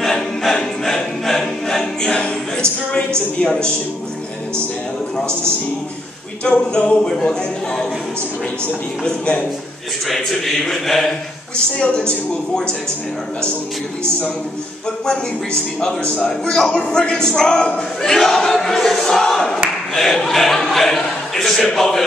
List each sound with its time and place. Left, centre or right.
0.0 s choir: centre
3.3 s a woman's voice: left
6.4 s speech: left
9.0 s a woman's voice: left
10.0 s a man's voice: centre
11.5 s a woman's voice: centre
15.0 s speech: centre
17.0 s a man's voice: left; by 22.0 s centre